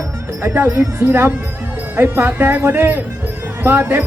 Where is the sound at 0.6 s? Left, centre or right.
Right.